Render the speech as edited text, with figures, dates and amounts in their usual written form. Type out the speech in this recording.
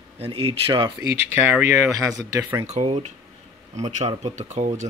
And each carrier has a different code. I'm gonna try to put the codes in.